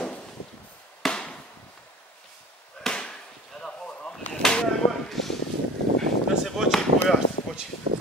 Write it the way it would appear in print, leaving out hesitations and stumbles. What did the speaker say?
Da se boči pojaš, boči.